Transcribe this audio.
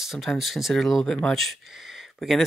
Sometimes considered a little bit much. But again, this